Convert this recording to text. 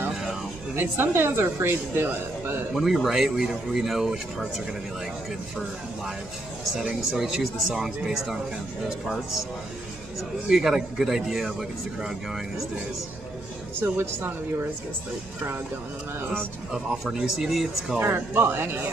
No. And some bands are afraid to do it, but... When we write, we know which parts are going to be like good for live settings, so we choose the songs based on kind of those parts. So we got a good idea of what gets the crowd going these days. So which song of yours gets the crowd going the most? Off our new CD, it's called... Or, well, any.